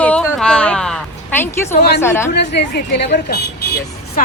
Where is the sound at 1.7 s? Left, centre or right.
Left.